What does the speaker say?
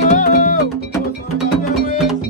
(no speech)